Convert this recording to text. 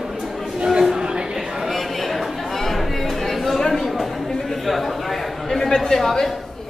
MP3, a ver.